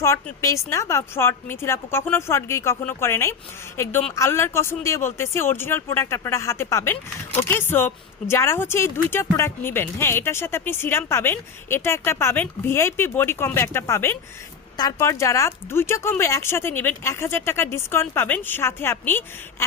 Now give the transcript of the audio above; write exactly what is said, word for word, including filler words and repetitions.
Fraud page না বা fraud Mithila আপু কখনো ফ্রডগিরি কখনো করে নাই, একদম আল্লাহর কসম দিয়ে বলতেছি, অরিজিনাল প্রোডাক্ট আপনারা হাতে পাবেন। ওকে, সো যারা হচ্ছে এই দুইটা প্রোডাক্ট নেবেন, হ্যাঁ, এটার সাথে আপনি সিরাম পাবেন, এটা একটা পাবেন, VIP body combo একটা পাবেন। তারপর যারা দুইটা কম্বো একসাথে নেবেন এক হাজার টাকা ডিসকাউন্ট পাবেন, সাথে আপনি।